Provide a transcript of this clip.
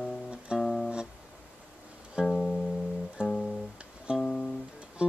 (no speech)